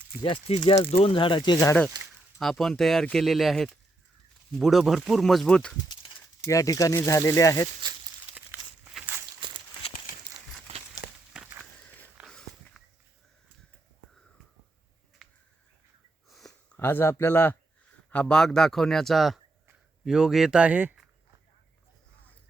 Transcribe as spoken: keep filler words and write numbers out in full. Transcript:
जास्तीत जास्त दोन झाडाचे झाडं आपण तयार केलेले आहेत. बुडं भरपूर मजबूत या ठिकाणी झालेले आहेत. आज आपल्याला हा बाग दाखवण्याचा योग येत आहे.